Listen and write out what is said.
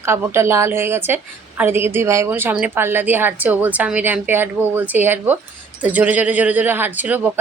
কাপড়টা লাল হয়ে গেছে। আর এদিকে দুই ভাই বোন সামনে পাল্লা দিয়ে হাঁটছে, ও বলছে আমি র্যাম্পে হাঁটবো, ও বলছে এই হাঁটবো। তো জোরে জোরে জোরে জোরে হাঁটছিলো। বকা।